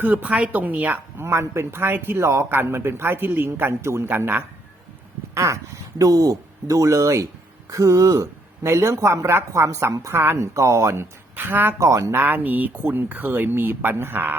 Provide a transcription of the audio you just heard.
คือไพ่ตรงเนี้ยมันเป็นไพ่ที่ล้อกัน มันเป็นไพ่ที่ลิงก์กันจูนกันนะ อ่ะ ดูเลย คือในเรื่องความรักความสัมพันธ์ก่อน ถ้าก่อนหน้านี้คุณเคยมีปัญหา